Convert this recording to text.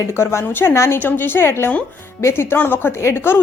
Add કરવાનું છે. નાની ચમચી છે એટલે હું 2થી 3 વખત એડ કરું.